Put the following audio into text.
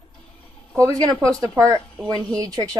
Colby's gonna post a part when he trick